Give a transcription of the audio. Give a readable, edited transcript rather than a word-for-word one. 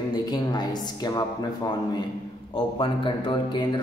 देखेंगे गाइस कि हम अपने फ़ोन में ओपन कंट्रोल केंद्र।